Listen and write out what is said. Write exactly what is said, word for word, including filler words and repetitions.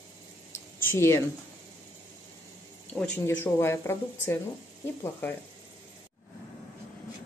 Чиен. Очень дешевая продукция, но неплохая.